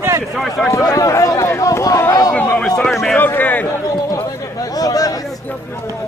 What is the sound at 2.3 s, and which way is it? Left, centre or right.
Speech, left.